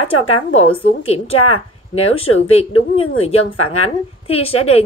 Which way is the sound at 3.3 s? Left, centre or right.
Left.